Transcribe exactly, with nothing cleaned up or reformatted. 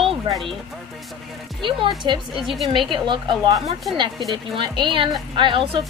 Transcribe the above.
Already. A few more tips is you can make it look a lot more connected if you want, and I also